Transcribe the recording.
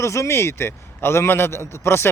Розумієте, але в мене про це.